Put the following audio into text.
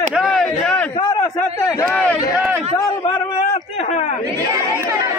जय जय सरस्वती जय जय। साल भर में आते हैं।